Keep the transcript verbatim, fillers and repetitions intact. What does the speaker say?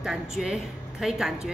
感觉可以感觉。